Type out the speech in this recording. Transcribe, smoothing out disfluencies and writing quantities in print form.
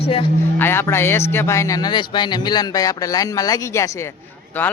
છે. આ આપણા SK ભાઈ ને નરેશભાઈ ને મિલનભાઈ આપણે લાઈનમાં લાગી ગયા છે. તો.